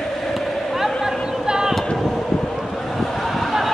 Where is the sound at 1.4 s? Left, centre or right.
Centre.